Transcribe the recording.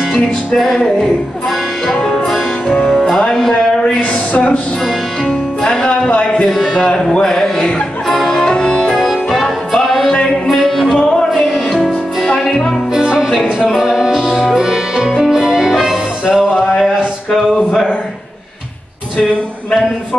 Each day. I'm very social and I like it that way. By late mid-morning, I need something to munch. So I ask over to men for.